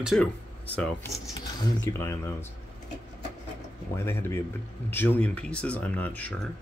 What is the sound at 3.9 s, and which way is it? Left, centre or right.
Speech, centre.